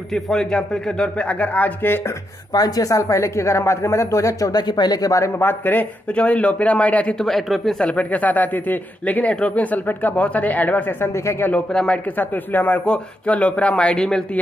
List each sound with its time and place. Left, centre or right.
0.1 s a man's voice: centre
2.5 s speech: left
4.6 s speech: left
5.4 s speech: left
7.2 s speech: centre
7.8 s speech: centre
11.2 s speech: left
11.7 s a man's voice: centre
12.2 s a man's voice: left